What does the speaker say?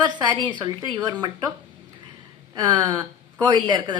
சரின்னு சொல்லிட்டு இவர் மட்டும் கோயிலில் இருக்கிற.